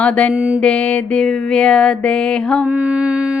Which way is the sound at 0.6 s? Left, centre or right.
Centre.